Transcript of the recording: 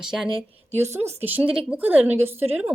Yani diyorsunuz ki şimdilik bu kadarını gösteriyorum ama